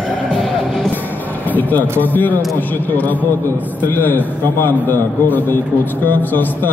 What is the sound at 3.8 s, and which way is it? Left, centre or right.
A man's voice, left.